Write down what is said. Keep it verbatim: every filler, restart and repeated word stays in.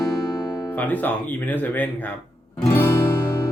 คอร์ดที่ สอง E minor เซเว่น ครับ